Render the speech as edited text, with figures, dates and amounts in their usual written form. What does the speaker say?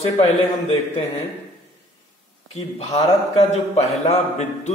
सबसे पहले हम देखते हैं कि भारत का जो पहला विद्युत